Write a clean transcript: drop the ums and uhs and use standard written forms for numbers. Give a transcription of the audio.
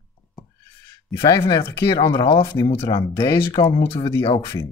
Die 95 keer 1,5, die moet er aan deze kant, moeten we die ook vinden.